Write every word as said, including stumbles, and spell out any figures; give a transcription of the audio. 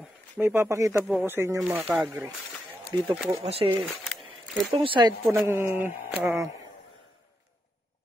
May papakita po ako sa inyo mga ka-agri. Dito po kasi itong side po ng uh,